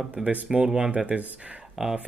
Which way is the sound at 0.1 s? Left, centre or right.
Right.